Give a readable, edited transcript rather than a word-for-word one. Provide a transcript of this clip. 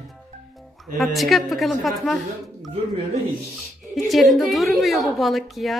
Hadi çıkart bakalım Fatma. Durmuyor değil mi hiç? Hiç yerinde durmuyor bu balık ya.